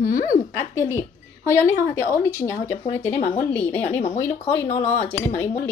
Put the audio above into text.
Qab tiag li. Ho yog nej ho hais tias o nej tsis nyiam haus cov phu no ces nej mam muab lim na yom, nej mam muab ib lub khob li no los ces nej mam li muab lim.